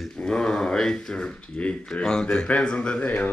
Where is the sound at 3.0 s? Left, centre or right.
Left.